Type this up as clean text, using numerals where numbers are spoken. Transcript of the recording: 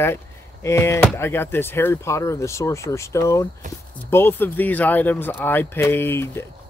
And I got this Harry Potter and the Sorcerer's Stone. Both of these items I paid